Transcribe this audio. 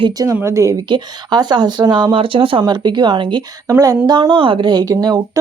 നമ്മൾ ദേവിക്ക് ആ സഹസ്രനാമാർച്ചന സമർപ്പിക്കുകയാണെങ്കിൽ നമ്മൾ എന്താണോ ആഗ്രഹിക്കുന്നത് ഒട്ടും.